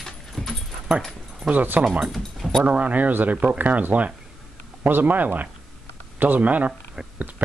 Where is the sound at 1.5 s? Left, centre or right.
Right.